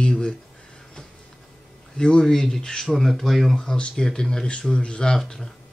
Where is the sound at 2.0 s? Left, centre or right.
Centre.